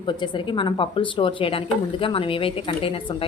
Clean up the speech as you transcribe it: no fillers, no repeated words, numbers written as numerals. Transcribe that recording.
వచ్చేసరికి మనం పప్పులు స్టోర్ చేయడానికి ముందుగా మనం ఏవైతే కంటైనర్స్ ఉంటాయో.